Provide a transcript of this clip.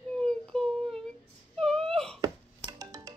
Oh my god.